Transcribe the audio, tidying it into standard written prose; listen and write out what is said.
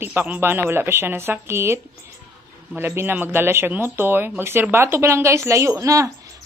Pa kung ba na wala pa siya nasakit. Malabi na magdala siya motor. Magserbato pa lang guys, layo na.